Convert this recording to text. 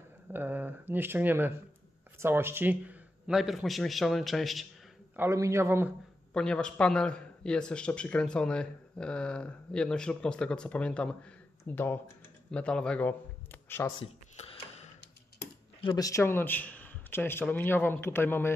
Nie ściągniemy w całości. Najpierw musimy ściągnąć część aluminiową, ponieważ panel jest jeszcze przykręcony jedną śrubką, z tego co pamiętam, do metalowego szasi. Żeby ściągnąć część aluminiową, tutaj mamy